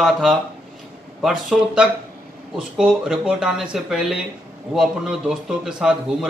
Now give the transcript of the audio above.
था। परसों तक उसको रिपोर्ट आने से पहले वो अपने दोस्तों के साथ घूम।